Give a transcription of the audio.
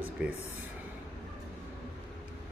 Space.